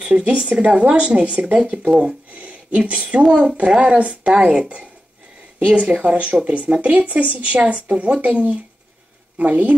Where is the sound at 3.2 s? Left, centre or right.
Centre.